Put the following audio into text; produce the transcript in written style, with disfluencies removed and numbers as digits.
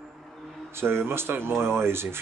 So I must open my eyes in